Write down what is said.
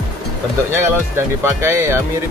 Bentuknya kalau sedang dipakai ya mirip.